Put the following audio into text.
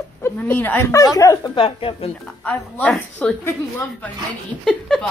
I mean, I gotta back up and I'm loved by many.